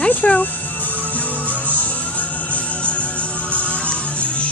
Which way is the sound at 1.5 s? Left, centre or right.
Left.